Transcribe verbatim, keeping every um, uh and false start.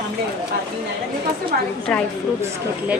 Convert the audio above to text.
Dry fruits घेतले.